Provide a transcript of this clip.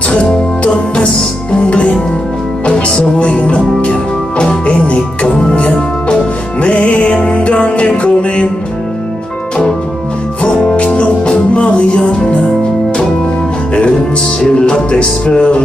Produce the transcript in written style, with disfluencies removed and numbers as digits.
Trøtt og nesten blind, så jeg noe inn i gangen med en gang jeg kom inn. Våkn opp, Marianne. Unnskyld at jeg spør.